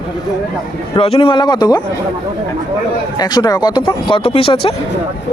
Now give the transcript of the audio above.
রজনীমালা কত গো? 100 টাকা। কত কত পিস আছে?